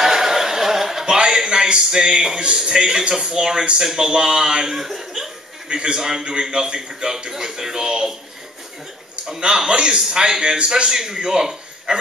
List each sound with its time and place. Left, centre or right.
0.0 s a sound: centre
1.0 s a sound: right
2.1 s a man's voice: centre
4.6 s speech: centre
5.7 s a man's voice: right
5.9 s a man's voice: centre
9.7 s a man's voice: right